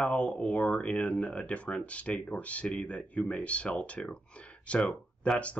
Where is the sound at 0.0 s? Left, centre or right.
Left.